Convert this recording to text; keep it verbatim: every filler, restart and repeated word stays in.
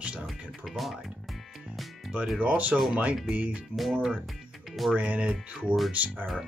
Stone can provide. But it also might be more oriented towards our